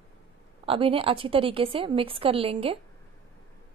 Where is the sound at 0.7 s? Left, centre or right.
Centre.